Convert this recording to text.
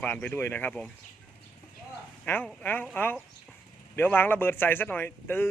ควานไปด้วยนะครับผม เอาเอาเอา เดี๋ยววางระเบิดใส่สักหน่อยตื้อ